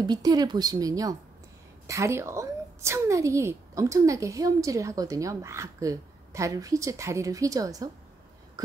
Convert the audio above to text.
밑에를 보시면요. 달이 엄청나게 헤엄질을 하거든요. 막 그 다리를 휘저어서.